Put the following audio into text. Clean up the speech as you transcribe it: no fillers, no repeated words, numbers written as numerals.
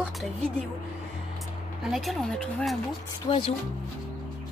Courte vidéo dans laquelle on a trouvé un beau petit oiseau.